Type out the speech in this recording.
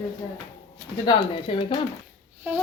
একটু ডাল নিয়ে সেমি কেমন?